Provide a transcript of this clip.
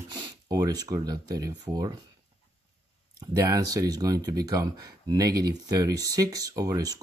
Over square root of 34. The answer is going to become negative 36 over square.